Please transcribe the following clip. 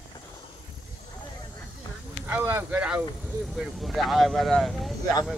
आऊ आऊ, फेरि आऊ, फेरि कुखुरा आयो।